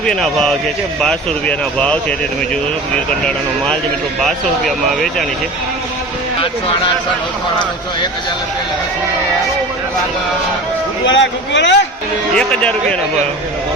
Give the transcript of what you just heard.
રૂપિયાના ભાવ છે 1200 રૂપિયાના ભાવ છે. તે તમે જોયો, ગીર કંડાળાનો માલ છે મિત્રો, 1200 રૂપિયામાં વેચાણી છે. 800, 850, 900, 950, 1000. 1000 રૂપિયાના ભાવ.